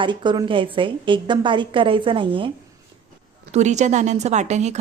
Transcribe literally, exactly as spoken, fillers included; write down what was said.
बारीक करून घ्यायचं आहे, एकदम बारीक करायचं नाही आहे. तुरीच्या दाण्यांचं वाटण हे.